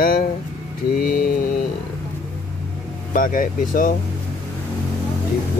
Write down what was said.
Dipakai pisau.